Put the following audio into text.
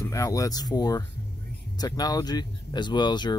Some outlets for technology, as well as your